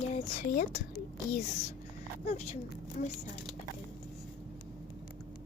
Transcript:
Цвет из. В общем, ми самі подивитесь.